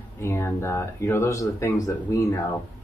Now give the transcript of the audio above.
And, you know, those are the things that we know.